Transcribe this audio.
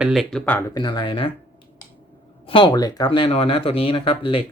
เป็นเหล็กหรือเปล่าหรือเป็นอะไรนะ โอ้เหล็กครับแน่นอนนะตัวนี้นะครับเป็นเหล็ก